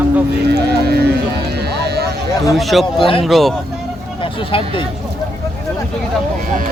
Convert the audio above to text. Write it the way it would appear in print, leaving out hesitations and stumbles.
215। 160 দেই।